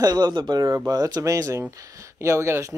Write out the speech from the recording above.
I love the Butter Robot. That's amazing. Yeah, we got a